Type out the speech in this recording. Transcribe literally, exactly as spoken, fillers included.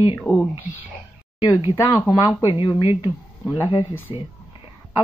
Ògì, omi ògì táwọn kan máa ń pè ní omi dùn, òun la fẹ́ fi sè é.